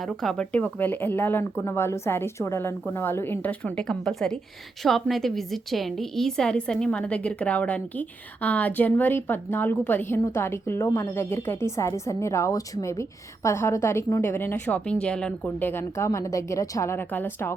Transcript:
కాబట్టి ఒకవేళ వెళ్ళాలనుకున్న వాళ్ళు, శారీస్ చూడాలనుకున్న వాళ్ళు ఇంట్రెస్ట్ ఉంటే కంపల్సరీ షాప్ని అయితే విజిట్ చేయండి. ఈ శారీస్ అన్నీ మన దగ్గరికి రావడానికి జనవరి 14, 15 తారీఖుల్లో మన దగ్గరికి అయితే ఈ శారీస్ అన్నీ రావచ్చు. మేబీ 16 తారీఖు నుండి ఎవరైనా షాపింగ్ చేయాలనుకుంటే కనుక మన దగ్గర చాలా రకాల స్టాక్.